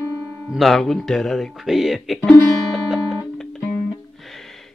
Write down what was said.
Nāku te rare koe.